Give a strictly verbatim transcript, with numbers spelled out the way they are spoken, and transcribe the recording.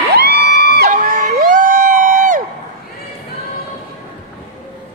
Zoe, woo!